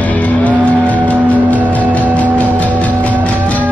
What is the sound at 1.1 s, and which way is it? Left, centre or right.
Music, right.